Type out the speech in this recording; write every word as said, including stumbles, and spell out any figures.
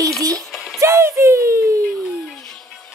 Daisy, Daisy!